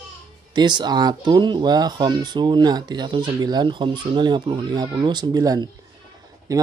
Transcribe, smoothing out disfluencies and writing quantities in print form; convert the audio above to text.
Tis'atun wa khamsuna, tis'atun 9, khamsuna 50, 59.